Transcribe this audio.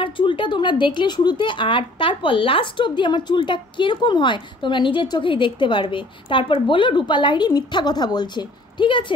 আর চুলটা তোমরা দেখলে শুরুতে, আর তারপর লাস্ট অবধি আমার চুলটা কীরকম হয় তোমরা নিজের চোখেই দেখতে পারবে। তারপর বলো রূপা লাহিড়ী মিথ্যা কথা বলছে, ঠিক আছে?